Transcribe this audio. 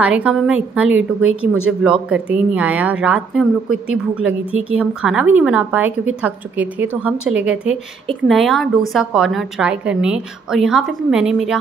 सारिका में मैं इतना लेट हो गई कि मुझे व्लॉग करते ही नहीं आया। रात में हम लोग को इतनी भूख लगी थी कि हम खाना भी नहीं बना पाए क्योंकि थक चुके थे। तो हम चले गए थे एक नया डोसा कॉर्नर ट्राई करने और यहाँ पे भी मैंने मेरा